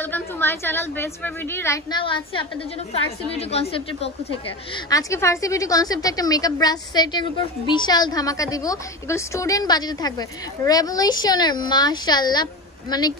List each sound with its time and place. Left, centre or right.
0.0 s a woman's voice: centre